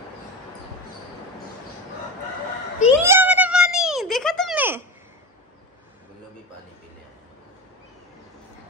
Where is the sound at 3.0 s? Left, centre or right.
Centre.